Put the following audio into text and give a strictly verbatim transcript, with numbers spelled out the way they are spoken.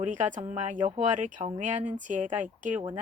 우리가 정말 여호와를 경외하는 지혜가 있길 원합니다.